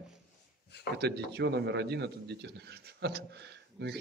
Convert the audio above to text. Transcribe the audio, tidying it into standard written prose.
Это дитё номер один, это дитё номер два. Ну, их